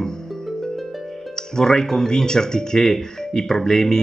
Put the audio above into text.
Vorrei convincerti che i problemi